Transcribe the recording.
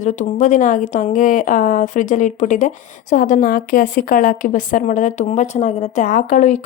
ತುಂಬ ದಿನ ಆಗಿತ್ತು, ಹಂಗೆ ಫ್ರಿಜ್ಜಲ್ಲಿ ಇಟ್ಬಿಟ್ಟಿದ್ದೆ. ಸೊ ಅದನ್ನು ಹಾಕಿ ಹಸಿ ಕಾಳು ಹಾಕಿ ಬಸ್ಸಾರು ಮಾಡಿದ್ರೆ ತುಂಬ ಚೆನ್ನಾಗಿರುತ್ತೆ. ಆ ಕಾಳು ಈ.